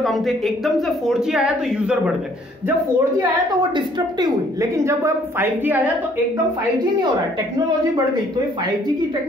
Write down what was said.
कम थे, एकदम से 4G आया तो यूजर बढ़ गए। जब 4G आया तो वो डिस्ट्रप्टिव हुई, लेकिन जब अब 5G आया तो एकदम 5G नहीं हो रहा है, टेक्नोलॉजी बढ़ गई। तो ये 5G की।